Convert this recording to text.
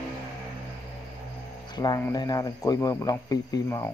ខ្លាំងម្នេះណា អង្គុយមើលម្ដង2 2ម៉ោង។